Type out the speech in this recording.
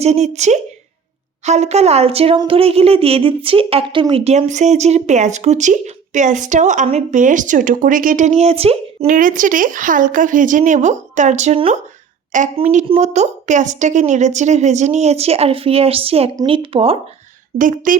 নিচ্ছি। হালকা লালচে রং ধরে গেলে দিয়ে দিচ্ছি একটা মিডিয়াম সাইজের পেঁয়াজ কুচি। পেঁয়াজটাও আমি বেশ ছোটো করে কেটে নিয়েছি। নেড়ে চেড়ে হালকা ভেজে নেব, তার জন্য 1 মিনিট মতো পেঁয়াজটাকে নেড়ে চেড়ে ভেজে নিয়েছি আর ফিরে আসছি 1 মিনিট পর। দেখতেই